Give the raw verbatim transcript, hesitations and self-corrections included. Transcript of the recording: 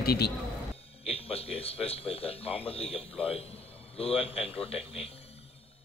Ltd. It must be expressed by the commonly employed Lewin-Andrew technique.